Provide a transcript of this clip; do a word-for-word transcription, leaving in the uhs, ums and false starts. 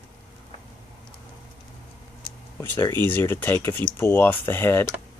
which they're easier to take if you pull off the head.